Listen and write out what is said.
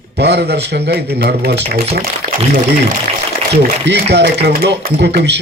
పారదర్శకంగా ఇది నడవాల్సిన అవసరం ఉన్నది. సో ఈ కార్యక్రమంలో ఇంకొక విషయం.